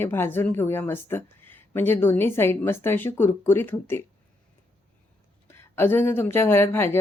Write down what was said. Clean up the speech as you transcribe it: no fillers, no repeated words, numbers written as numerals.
हे भाजून घेऊया मस्त, म्हणजे दोन्ही साईड मस्त अशी कुरकुरीत होतील. अजून जर तुमच्या घरात भाज्या